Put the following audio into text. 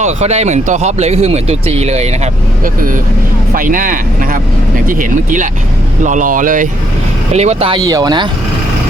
เขาได้เหมือนตัวฮอปเลยก็คือเหมือนตัว G เลยนะครับ ก็คือไฟหน้านะครับ อย่างที่เห็นเมื่อกี้แหละหล่อๆเลย เขาเรียกว่าตาเหี่ยวนะ